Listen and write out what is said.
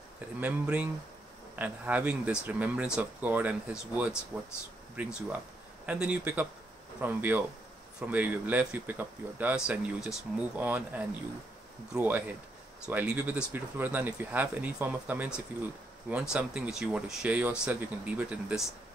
Remembering and having this remembrance of God and His words, what brings you up. And then you pick up from where you have left, you pick up your dust and you just move on and you grow ahead. So I leave you with this beautiful Vardaan. If you have any form of comments, if you want something which you want to share yourself, you can leave it in this